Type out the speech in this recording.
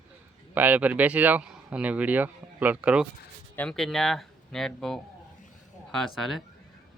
પાયલ પર બેસી જાઉં અને વિડીયો અપલોડ કરું, કેમ કે ત્યાં નેટ બહુ હા ચાલે.